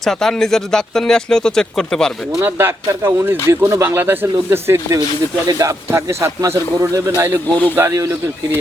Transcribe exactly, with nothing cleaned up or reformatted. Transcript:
আচ্ছা, তার নিজের ডাক্তার নিয়ে আসলেও তো চেক করতে পারবে। ওনার ডাক্তারকা উনি যে কোনো বাংলাদেশের লোকদের চেক দেবে, যদি পেটে গাব থাকে সাত মাসের গরু নেবে, নাইলে গরু গাড়ি ওই লোকের ফিরিয়ে।